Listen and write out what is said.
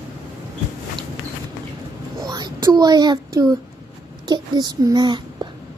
Why do I have to get this map?